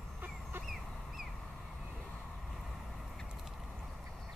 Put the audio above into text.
(no speech)